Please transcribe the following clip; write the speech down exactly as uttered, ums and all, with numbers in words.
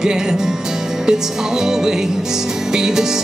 Again. It's always be the